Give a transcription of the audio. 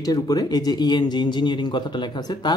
উপরে এই যে ইএনজি ইঞ্জিনিয়ারিং কথাটা লেখা আছে, তার